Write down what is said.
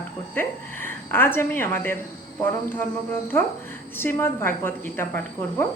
করতে। আজ আমি আমাদের পরম ধর্মগ্রন্থ শ্রীমদ্ ভাগবত গীতা পাঠ করব।